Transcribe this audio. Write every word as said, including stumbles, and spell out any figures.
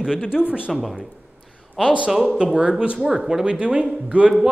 Good to do for somebody. Also, the word was work. What are we doing? Good what?